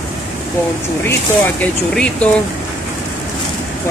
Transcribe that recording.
Con churrito, aquí hay churrito.